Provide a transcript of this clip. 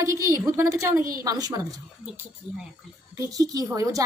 কি ভূত বানাতে চাও নাকি মানুষ বানাতে চাও? দেখি কি হয় এখন। দেখি কি হয়। ও।